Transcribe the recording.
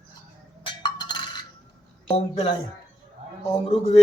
ઓમ પેલા અહીંયા ઓમ ઋગ્વેદ.